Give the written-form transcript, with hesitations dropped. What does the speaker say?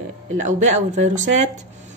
الأوبئة والفيروسات.